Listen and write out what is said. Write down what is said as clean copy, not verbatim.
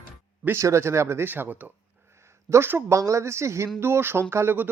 বিশ্ব রচনায় আপনাদের স্বাগত। দর্শক, বাংলাদেশে হিন্দু ও সংখ্যালঘুদের।